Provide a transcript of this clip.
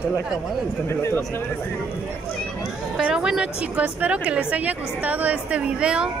La cámara y está en el otro sitio. Pero bueno, chicos, espero que les haya gustado este video.